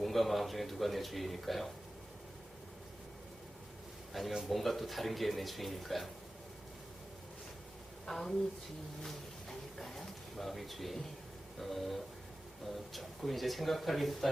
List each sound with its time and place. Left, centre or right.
0.0 s speech: centre
4.1 s speech: centre
8.0 s a woman's voice: centre
9.0 s a sound: centre
11.6 s speech: centre